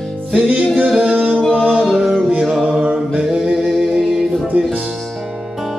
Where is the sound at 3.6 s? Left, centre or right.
Centre.